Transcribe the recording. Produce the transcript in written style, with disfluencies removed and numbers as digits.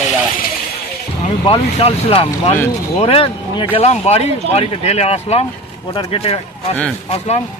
আমি বালু চালছিলাম, বালু ভরে নিয়ে গেলাম বাড়ি, বাড়িতে ঢেলে আসলাম, ওটার গেটে আসলাম।